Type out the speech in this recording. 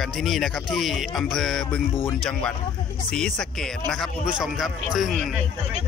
กันที่นี่นะครับที่อำเภอบึงบูรจังหวัดศรีสะเกษนะครับคุณผู้ชมครับ ซึ่ง